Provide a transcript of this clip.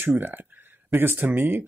to that. Because to me,